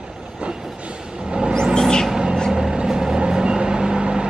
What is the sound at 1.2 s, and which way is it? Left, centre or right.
Vehicle, right.